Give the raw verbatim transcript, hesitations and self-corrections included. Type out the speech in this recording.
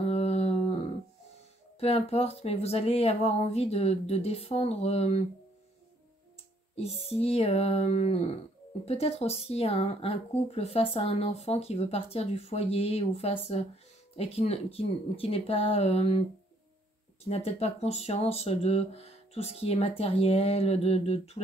Euh, peu importe, mais vous allez avoir envie de, de défendre euh, ici euh, peut-être aussi un, un couple face à un enfant qui veut partir du foyer ou face et qui, qui, qui n'est pas, euh, qui n'a peut-être pas conscience de tout ce qui est matériel, de, de tout.